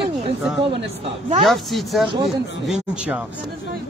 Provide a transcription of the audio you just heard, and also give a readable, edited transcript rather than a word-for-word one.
Принципово не ставлю. Я в цій церкві Жоден з них. вінчався.